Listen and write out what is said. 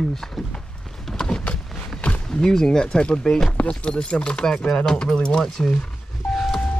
Using that type of bait just for the simple fact that I don't really want to.